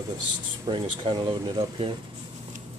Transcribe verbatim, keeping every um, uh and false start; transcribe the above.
The spring is kind of loading it up here.